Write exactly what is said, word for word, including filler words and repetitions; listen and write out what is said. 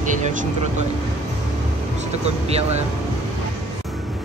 День очень крутой. Все такое белое.